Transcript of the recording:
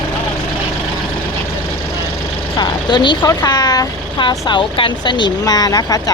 ค่ะ ตัวนี้เขาทาเสากันสนิมมานะคะ